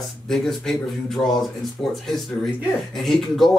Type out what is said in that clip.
Biggest pay-per-view draws in sports history. Yeah. And he can go